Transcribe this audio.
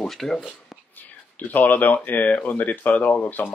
Storstäder. Du talade under ditt föredrag också om